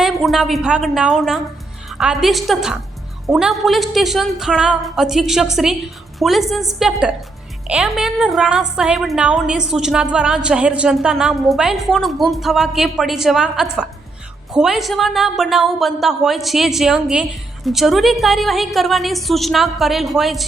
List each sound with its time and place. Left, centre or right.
0.0 s a woman's voice: centre